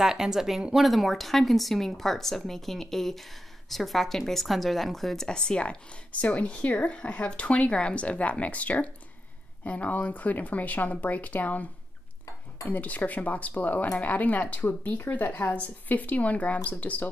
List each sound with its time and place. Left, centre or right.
0.0 s speech: centre; by 11.6 s left
12.6 s speech: left